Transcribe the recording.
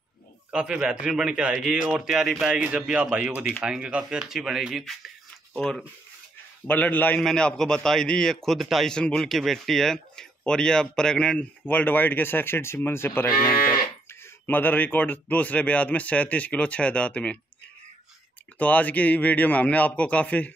काफ़ी बेहतरीन बन के आएगी और तैयारी पे आएगी जब भी आप भाइयों को दिखाएंगे काफ़ी अच्छी बनेगी। और ब्लड लाइन मैंने आपको बताई दी, ये खुद टाइसन बुल की बेटी है और ये अब pregnant world wide के सेक्सेड सिमन से प्रेग्नेंट है। मदर रिकॉर्ड दूसरे ब्यात में 37 किलो 6 दांत में। तो आज की वीडियो में हमने आपको काफ़ी।